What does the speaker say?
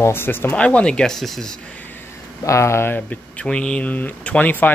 System. I want to guess this is between 25